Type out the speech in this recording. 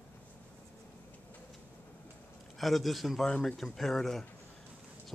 How did this environment compare to